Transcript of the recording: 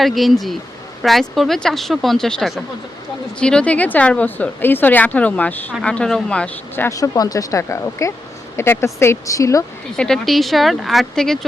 আর গেঞ্জি প্রাইস পড়বে 450 টাকা। 0 থেকে 4 বছর, এই সরি 18 মাস, 18 মাস 450 টাকা। ওকে, এটা একটা সেট ছিল। এটা টি শার্ট 8 থেকে।